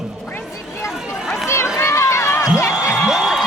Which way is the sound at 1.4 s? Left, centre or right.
Left.